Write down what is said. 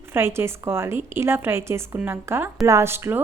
Fry చేసుకోవాలి. ఇలా fry చేసుకున్నాక లాస్ట్లో